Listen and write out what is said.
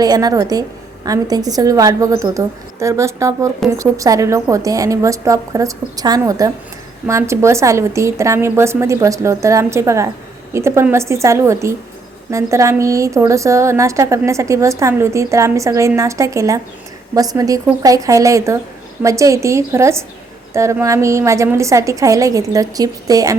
येणार होते. आम्ही त्यांची सगळी वाट बघत होतो. तर बस स्टॉपवर खूप खूप सारे लोक होते आणि बस स्टॉप खरंच खूप छान होतं. मग आमची बस आली होती, तर आम्ही बसमध्ये बसलो. तर आमचे बघा इथं पण मस्ती चालू होती. नंतर आम्ही थोडंसं नाश्ता करण्यासाठी बस थांबली होती, तर आम्ही सगळे नाश्ता केला. बसमध्ये खूप काही खायला येतं, मज्जा येते खरंच. तर मग आम्ही माझ्या मुलीसाठी खायला घेतलं चिप्स ते.